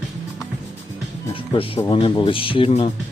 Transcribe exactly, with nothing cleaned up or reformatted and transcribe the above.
Якщо хочеш, щоб вони були щільно.